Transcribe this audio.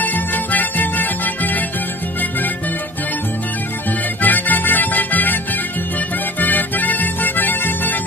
(no speech)